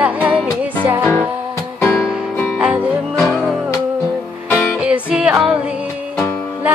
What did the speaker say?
Sun is up and the moon is the only.